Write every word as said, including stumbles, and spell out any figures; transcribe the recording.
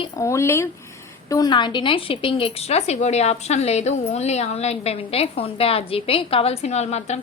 Only two ninety nine, shipping extra. C O D option లేదు, only online పేమెంటే, PhonePe are GPay. కావాల్సిన వాళ్ళు మాత్రం.